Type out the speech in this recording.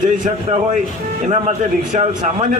જઈ શકતા હોય એના માટે રિક્ષા સામાન્ય.